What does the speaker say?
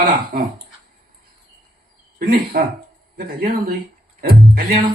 പിന്നെ കല്യാണം എന്തായി? കല്യാണം.